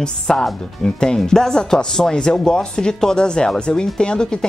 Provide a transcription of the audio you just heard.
Bagunçado, entende? Das atuações, eu gosto de todas elas. Eu entendo que tem